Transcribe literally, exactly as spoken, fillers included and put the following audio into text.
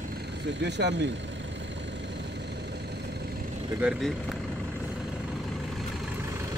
C'est deux cent mille. Regardez.